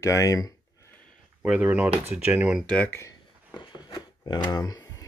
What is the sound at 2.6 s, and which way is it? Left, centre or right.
Speech, centre.